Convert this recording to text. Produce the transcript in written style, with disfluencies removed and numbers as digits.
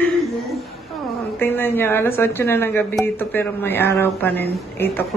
Oh, tingnan niyo, alas 8 na ng gabi dito pero may araw pa rin. 8 o'clock.